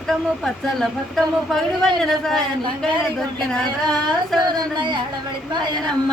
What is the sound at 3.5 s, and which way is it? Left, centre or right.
Speech, centre.